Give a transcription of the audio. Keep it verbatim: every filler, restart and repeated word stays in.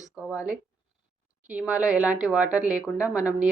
చేసుకోవాలి. కీమాలో ఎలాంటి వాటర్ లేకుండా మనం.